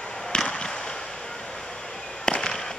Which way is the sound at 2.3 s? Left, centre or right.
Left.